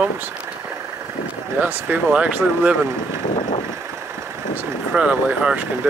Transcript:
Homes. Yes, people actually live in these incredibly harsh conditions.